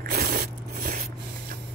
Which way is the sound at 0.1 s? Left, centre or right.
Right.